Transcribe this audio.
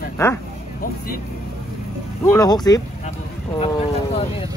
ฮะ 60 โลละ 60 ครับผม โอ้